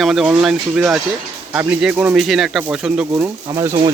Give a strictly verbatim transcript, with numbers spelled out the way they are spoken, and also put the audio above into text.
আমাদের অনলাইন সুবিধা আছে। আপনি যে কোনো মেশিন একটা পছন্দ করুন, আমাদের সঙ্গে।